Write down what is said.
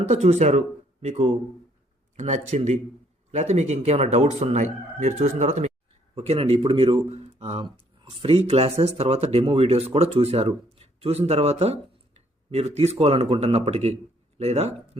అంతా చూశారు, మీకు నచ్చింది, లేకపోతే మీకు ఇంకేమైనా డౌట్స్ ఉన్నాయి మీరు చూసిన తర్వాత. ఓకేనండి. ఇప్పుడు మీరు ఫ్రీ క్లాసెస్ తర్వాత డెమో వీడియోస్ కూడా చూశారు. చూసిన తర్వాత మీరు తీసుకోవాలనుకుంటున్నప్పటికీ లేదా.